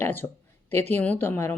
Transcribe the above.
છો, તેથી હું તમારો.